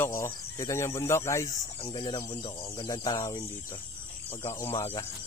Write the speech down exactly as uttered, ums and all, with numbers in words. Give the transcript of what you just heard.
Oh. Kita niyo ang bundok, guys. Ang ganda ng bundok. Oh. Ang ganda ng tanawin dito. Pagka umaga.